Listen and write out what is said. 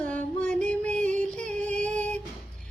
ಮನೆ ಮೇಲೆ.